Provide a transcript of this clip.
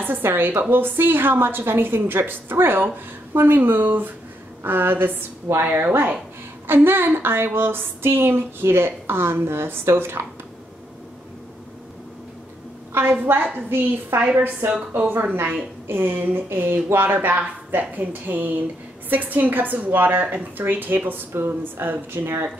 Necessary, but we'll see how much of anything drips through when we move this wire away. And then I will steam heat it on the stovetop. I've let the fiber soak overnight in a water bath that contained 16 cups of water and 3 tablespoons of generic